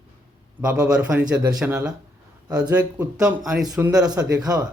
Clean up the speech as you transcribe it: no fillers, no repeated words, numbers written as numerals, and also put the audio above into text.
बाबा बर्फानीच्या दर्शनाला, जो एक उत्तम आणि सुंदर असा देखावा.